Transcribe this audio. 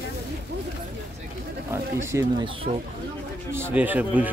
Апельсиновый сок, свежевыжатый.